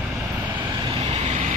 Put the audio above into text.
(no speech)